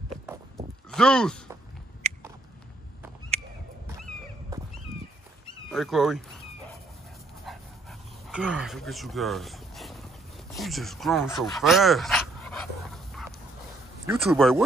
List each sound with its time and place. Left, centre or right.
0.3 s walk: centre
2.0 s a sound: centre
5.7 s speech: centre
8.3 s speech: centre
11.4 s dog: centre
14.0 s speech: centre